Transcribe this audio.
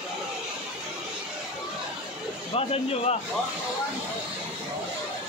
वाह संजू वाह।